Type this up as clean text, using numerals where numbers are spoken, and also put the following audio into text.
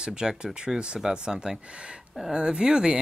Subjective truths about something. The view of the